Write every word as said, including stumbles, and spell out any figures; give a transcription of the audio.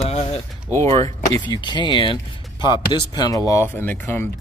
Side, or if you can, pop this panel off and then come.